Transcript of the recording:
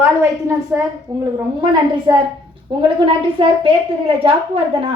Balu Vaidyanath sir, உங்களுக்கு ரொம்ப நன்றி சார். உங்களுக்கும் நன்றி சார். பேர் தெரியல, ஜாக்குவார் தானா?